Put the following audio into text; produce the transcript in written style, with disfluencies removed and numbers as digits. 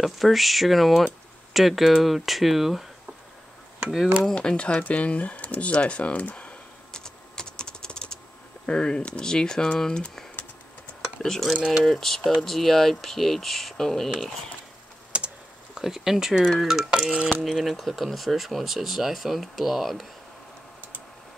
So first you're going to want to go to Google and type in Ziphone or Zphone. Doesn't really matter, it's spelled Ziphone. Click enter, and you're going to click on the first one. It says Ziphone's blog.